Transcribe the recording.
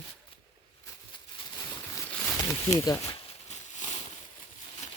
พี่ก็